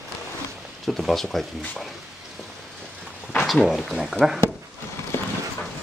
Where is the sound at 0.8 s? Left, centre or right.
Centre.